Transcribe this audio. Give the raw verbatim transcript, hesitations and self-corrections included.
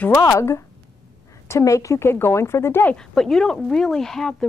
Drug to make you get going for the day. But you don't really have the